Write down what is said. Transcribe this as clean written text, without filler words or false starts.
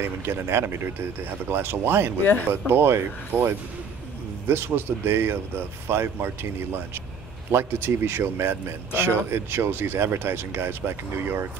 Even get an animator to have a glass of wine with me. But boy, this was the day of the 5 martini lunch. Like the TV show Mad Men, it shows these advertising guys back in New York.